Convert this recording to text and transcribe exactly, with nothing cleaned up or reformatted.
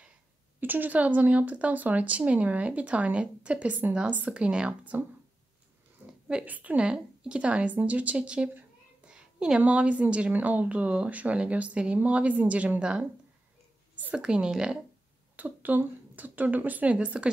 Üçüncü trabzanı yaptıktan sonra çimenime bir tane tepesinden sık iğne yaptım. Ve üstüne iki tane zincir çekip yine mavi zincirimin olduğu, şöyle göstereyim, mavi zincirimden sık iğne ile tuttum, tutturdum. Üstüne de sıkı